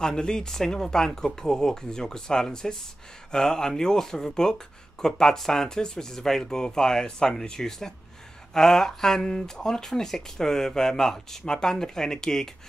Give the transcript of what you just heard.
I'm the lead singer of a band called Paul Hawkins and the Awkward Silences. I'm the author of a book called Bad Santas, which is available via Simon & Schuster. And on the 26th of March, my band are playing a gig